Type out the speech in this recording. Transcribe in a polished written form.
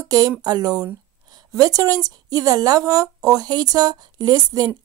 Game alone. Veterans either love her or hate her less than.